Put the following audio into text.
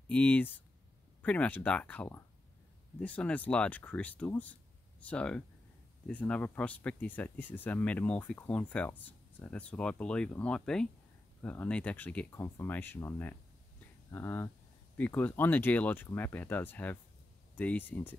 is pretty much a dark color. This one has large crystals, so there's another prospect is that this is a metamorphic hornfels. So that's what I believe it might be, but I need to actually get confirmation on that. Because on the geological map it does have these